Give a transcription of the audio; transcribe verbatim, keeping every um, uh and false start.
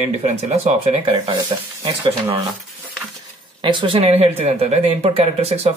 ಏನು ಡಿಫರೆನ್ಸ್ ಇಲ್ಲ. So option A correct ಆಗುತ್ತೆ. ನೆಕ್ಸ್ಟ್ ಕ್ವಶನ್ ನೋಡೋಣ. ನೆಕ್ಸ್ಟ್ ಕ್ವಶನ್ ಏನು ಹೇಳ್ತಿದೆ ಅಂತಂದ್ರೆ, the input characteristics of.